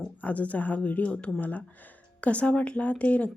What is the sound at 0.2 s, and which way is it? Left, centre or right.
Speech, left.